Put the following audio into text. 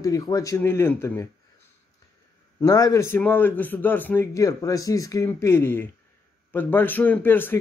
Перехваченный лентами. На аверсе малый государственный герб Российской империи. Под большой имперской